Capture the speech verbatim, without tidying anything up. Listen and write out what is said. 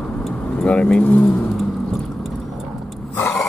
You know what I mean?